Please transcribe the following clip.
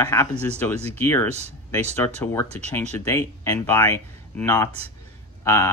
What happens is those gears, they start to work to change the date, and by not